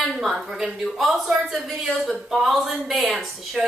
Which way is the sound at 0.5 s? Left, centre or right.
Centre.